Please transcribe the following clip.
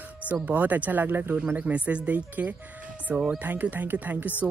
सो बहुत अच्छा लगल रोड मन मैसेज देख के। So thank you, thank you, thank you so।